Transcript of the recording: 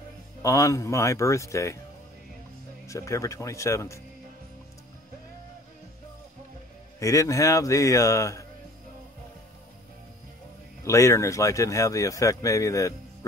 On my birthday, September 27th. He didn't have the, later in his life, didn't have the effect maybe that